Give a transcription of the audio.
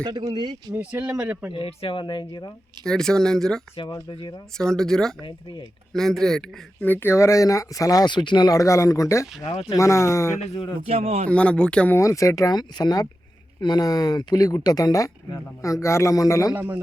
ఉంది. మీ cell number చెప్పండి. 8790. 8790. 720. 720. 938. 938. మీకు ఎవరైనా సలహా సూచనలు అడగాలనుకుంటే మన భూక్యా మోహన్ సేట్రామ్ సన్నాబ్, మన పులిగుట్ట తండ, గార్ల మండలం.